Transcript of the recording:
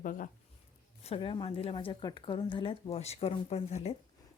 बघा, सगळ्या मांदिल्या माझ्या कट करून झाल्यात, वॉश करून पण झालेत.